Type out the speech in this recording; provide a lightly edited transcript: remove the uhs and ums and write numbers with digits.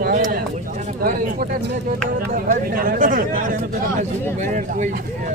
Important match હોય.